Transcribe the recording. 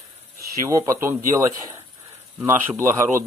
С чего потом делать наши благородные.